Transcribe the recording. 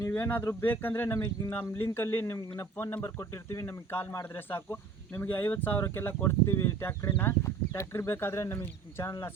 ನೀವೇನಾದರೂ ಬೇಕಂದರೆ ನಮಗೆ ನಮ್ಮ ಲಿಂಕಲ್ಲಿ ನಿಮ್ಗೆ ನಮ್ಮ ಫೋನ್ ನಂಬರ್ ಕೊಟ್ಟಿರ್ತೀವಿ, ನಮಗೆ ಕಾಲ್ ಮಾಡಿದ್ರೆ ಸಾಕು, ನಿಮಗೆ 50,000ಕ್ಕೆಲ್ಲ ಕೊಡ್ತೀವಿ ಟ್ಯಾಕ್ಟ್ರಿನ. ಟ್ಯಾಕ್ಟ್ರಿ ಬೇಕಾದರೆ ನಮಗೆ ಚಾನಲ್ನ.